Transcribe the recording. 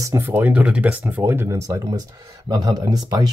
Freunde oder die besten Freundinnen seid, um es anhand eines Beispiels.